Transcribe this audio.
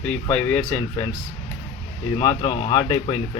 3-5 years అయింది friends. ఇది మాత్రం హార్డ్ అయిపోయింది ఫ్రెండ్స్.